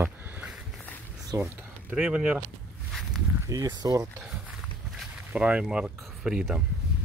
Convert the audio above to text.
Сорт Тревенер и сорт Primark Freedom.